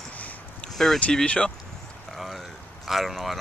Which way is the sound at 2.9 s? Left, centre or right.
Centre.